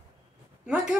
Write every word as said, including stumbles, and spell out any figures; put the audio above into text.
Not good.